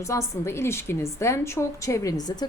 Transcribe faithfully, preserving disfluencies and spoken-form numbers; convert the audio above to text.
Aslında ilişkinizden çok çevrenize.